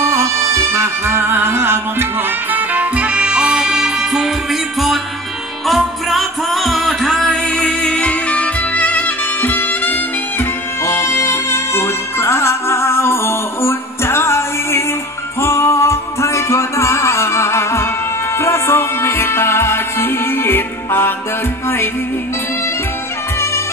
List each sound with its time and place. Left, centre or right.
0.0 s music: right; by 7.3 s centre
7.4 s music: centre
10.8 s music: left